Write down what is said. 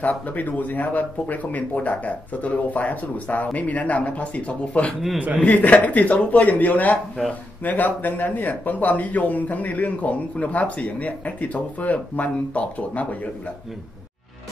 ครับ แล้วไปดูสิฮะว่าพวก recommend product อะ Stereophile Absolute Sound ไม่มีแนะนำนะ passive subwoofer มีแต่ active subwoofer อย่างเดียวนะ ครับ นะครับดังนั้นเนี่ยทั้งความนิยมทั้งในเรื่องของคุณภาพเสียงเนี่ย active subwoofer มันตอบโจทย์มากกว่าเยอะอยู่แล้ว อืม